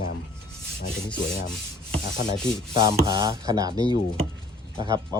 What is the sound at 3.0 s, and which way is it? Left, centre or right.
Speech, centre.